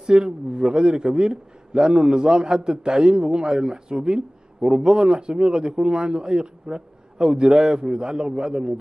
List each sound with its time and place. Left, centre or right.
0.0 s speech: right